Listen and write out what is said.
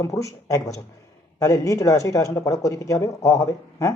পুরুষ এক বচন। তাহলে লিট লয়াসই টয়াসন্ত পরোক্ষ কি হবে? অ হবে। হ্যাঁ।